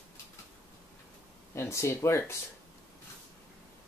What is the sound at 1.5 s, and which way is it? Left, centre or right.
Speech, left.